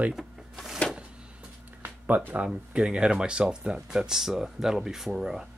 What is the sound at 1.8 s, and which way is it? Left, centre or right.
Music, right.